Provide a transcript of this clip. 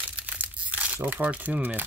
So far, 2 mythics.